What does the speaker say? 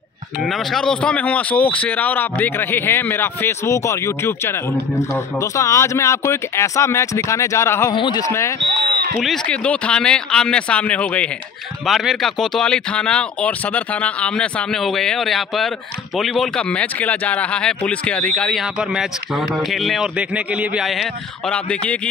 नमस्कार दोस्तों, मैं हूं अशोक सेरा और आप देख रहे हैं मेरा फेसबुक और यूट्यूब चैनल। दोस्तों आज मैं आपको एक ऐसा मैच दिखाने जा रहा हूं जिसमें पुलिस के दो थाने आमने सामने हो गए हैं। बाड़मेर का कोतवाली थाना और सदर थाना आमने सामने हो गए हैं और यहाँ पर वॉलीबॉल का मैच खेला जा रहा है। पुलिस के अधिकारी यहाँ पर मैच खेलने और देखने के लिए भी आए हैं और आप देखिए कि।